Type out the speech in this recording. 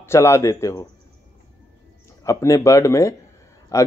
चला देते हो अपने बर्ड में।